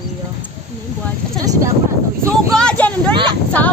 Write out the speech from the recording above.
Hiyo. Ni mbwa. Acha shida hakuna. So ngoja ndio ile. Sawa.